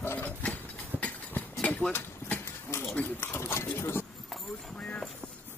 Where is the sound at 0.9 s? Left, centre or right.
Right.